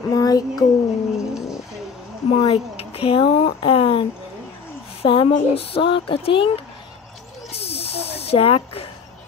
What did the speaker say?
Michael and Family Sock, I think. Sack.